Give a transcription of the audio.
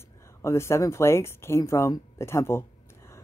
of the seven plagues came from the temple.